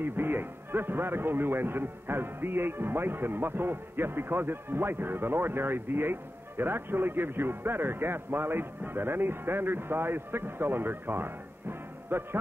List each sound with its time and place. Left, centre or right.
0.0 s a man's voice: right